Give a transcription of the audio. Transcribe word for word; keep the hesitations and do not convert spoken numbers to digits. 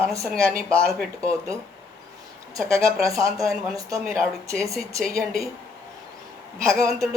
మనసును కానీ బాధ పెట్టుకోవద్దు. చక్కగా ప్రశాంతమైన మనసుతో మీరు ఆవిడకి చేసి చెయ్యండి. భగవంతుడు.